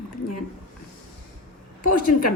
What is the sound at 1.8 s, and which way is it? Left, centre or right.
Speech, left.